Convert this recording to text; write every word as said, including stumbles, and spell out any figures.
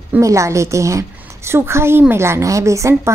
मिला लेते हैं। सूखा ही मिलाना है बेसन।